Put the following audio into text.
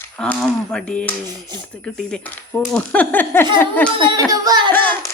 ആമ്പടിയേ, എടുത്ത് കിട്ടിയില്ലേ? ഓ. മൂന്നെടുക്കാൻ പാടാ.